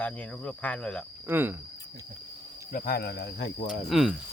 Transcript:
การเย็นเรือพานเลยล่ะ เรือพานเลยล่ะให้กว่า